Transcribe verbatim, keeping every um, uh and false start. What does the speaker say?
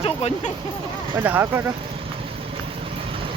Ua ntawm hov koj.